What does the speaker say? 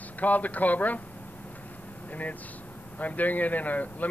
It's called the Cobra, and I'm doing it in a